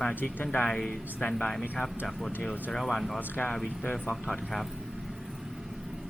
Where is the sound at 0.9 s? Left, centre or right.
Left.